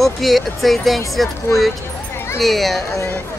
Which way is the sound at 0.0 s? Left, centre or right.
Centre.